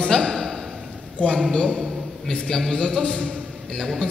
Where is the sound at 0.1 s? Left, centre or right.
Centre.